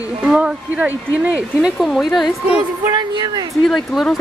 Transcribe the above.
Look, mira, y tiene como, mira esto. Como si fuera nieve. Sí, like little.